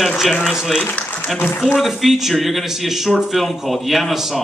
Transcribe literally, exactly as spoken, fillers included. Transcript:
Generously. And before the feature, you're going to see a short film called Yamasan.